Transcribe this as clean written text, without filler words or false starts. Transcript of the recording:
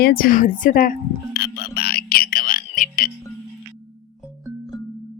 ഞാൻ ചോദിച്ചതാ. അപ്പൊ ബാക്കിയൊക്കെ വന്നിട്ട്.